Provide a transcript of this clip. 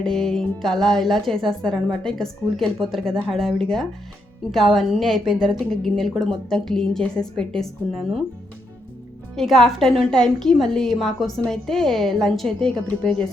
ఇంకా అలా ఇలా చేసేస్తారనమాట. ఇంకా స్కూల్కి వెళ్ళిపోతారు కదా హడావిడిగా. ఇంకా అవన్నీ అయిపోయిన తర్వాత ఇంకా గిన్నెలు కూడా మొత్తం క్లీన్ చేసేసి పెట్టేసుకున్నాను. ఇక ఆఫ్టర్నూన్ టైంకి మళ్ళీ మా కోసం అయితే లంచ్ అయితే ఇక ప్రిపేర్.